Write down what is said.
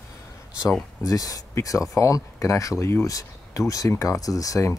So this Pixel phone can actually use two SIM cards at the same